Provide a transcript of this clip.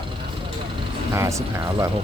55 100